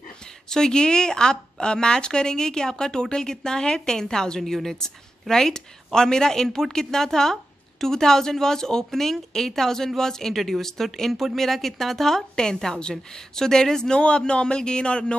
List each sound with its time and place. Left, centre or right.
0.2 s a woman's voice: centre